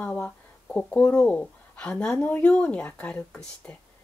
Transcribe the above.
は心を花のように明るくして。